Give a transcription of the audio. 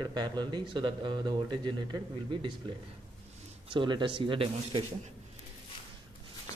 Parallelly so that the voltage generated will be displayed. So let us see the demonstration.